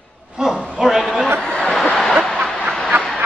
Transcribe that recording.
Huh, all right, well.